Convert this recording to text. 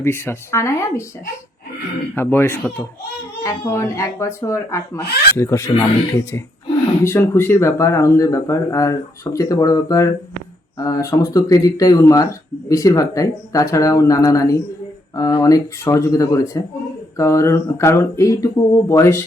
বিশ্বাস। আনায়া বিশ্বাস। আর বয়স কত? এখন 1 বছর 8 মাস। উৎকর্ষে নাম উঠিয়েছে। ভীষণ খুশির ব্যাপার, আনন্দের ব্যাপার। আর সবচেয়ে বড় ব্যাপার, সমস্ত ক্রেডিটটাই ওর মার, বেশিরভাগটাই। তাছাড়া ওর নানা নানি অনেক সহযোগিতা করেছে, কারণ এইটুকু বয়স।